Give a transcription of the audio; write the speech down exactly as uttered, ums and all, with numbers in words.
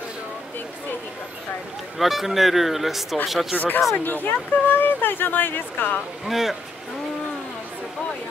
電気製品が使えるという。楽寝るレスト車中泊しかもにひゃくまん円台じゃないですか。ね。うん、すごい。